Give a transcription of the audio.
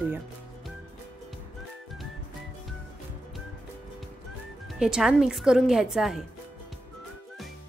हे छान मिक्स करून घ्यायचं आहे.